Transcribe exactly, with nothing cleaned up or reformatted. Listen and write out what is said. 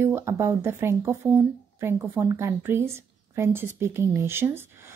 About the Francophone, Francophone countries, French-speaking nations.